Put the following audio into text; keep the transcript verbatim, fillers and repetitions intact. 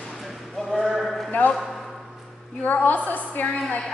Over. Nope. You are also spearing like.